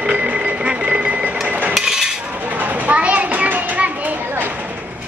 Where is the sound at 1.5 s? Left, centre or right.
Right.